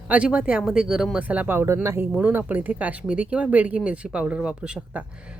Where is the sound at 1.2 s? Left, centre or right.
Right.